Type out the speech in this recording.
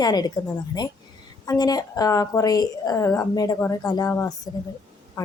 ഞാൻ എടുക്കുന്നതാണേ. അങ്ങനെ കുറേ അമ്മയുടെ കുറേ കലാവാസനകൾ.